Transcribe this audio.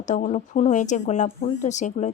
কতগুলো ফুল হয়েছে গোলাপ ফুল, তো সেগুলো।